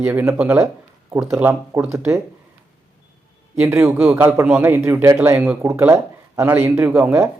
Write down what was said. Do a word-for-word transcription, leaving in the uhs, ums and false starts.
விண்ணப்பங்களை கொடுத்துடலாம். கொடுத்துட்டு இன்டர்வியூக்கு கால் பண்ணுவாங்க. இன்டர்வியூ டேட்டெல்லாம் எங்களுக்கு கொடுக்கல. அதனால் இன்டர்வியூக்கு அவங்க.